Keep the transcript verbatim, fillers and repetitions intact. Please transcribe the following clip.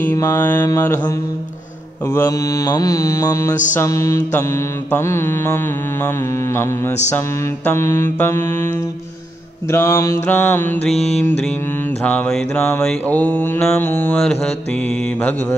मर्हं वं मं मम सं तं पं मं मं मम सं तं पं द्रां द्रां द्रीं द्रीं ध्रावै द्रावै। ॐ नमो अर्हते भगवते।